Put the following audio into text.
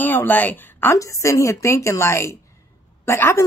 Like, I'm just sitting here thinking, like I've been